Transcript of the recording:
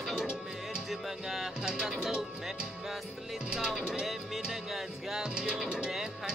ဆုံးမယ်။ ဒီမှာငါဟာသဆုံးမယ်။ ငါစလိတ်တော့မယ်။ မင်းနဲ့ငါစကားပြောမယ်။